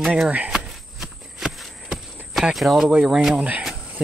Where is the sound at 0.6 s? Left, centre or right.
Centre.